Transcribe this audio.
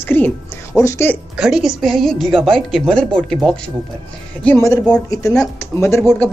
Screen. और उसके खड़ी किस पे है ये? गीगाबाइट के मदरबोर्ड के बॉक्स के ऊपर। ये मदरबोर्ड इतना, मदरबोर्ड का।